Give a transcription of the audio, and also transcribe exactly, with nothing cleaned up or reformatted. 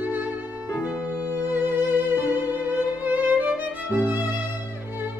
(no speech)